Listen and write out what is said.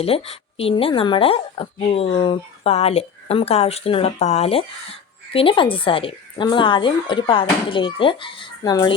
പിന്നെ നമ്മുടെ പാല്, നമുക്ക് ആവശ്യത്തിനുള്ള പാല്, പിന്നെ പഞ്ചസാരയും. നമ്മൾ ആദ്യം ഒരു പാത്രത്തിലേക്ക് നമ്മൾ.